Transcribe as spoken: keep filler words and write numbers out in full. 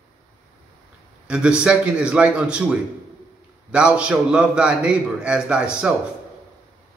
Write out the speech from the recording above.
And the second is like unto it, thou shalt love thy neighbor as thyself.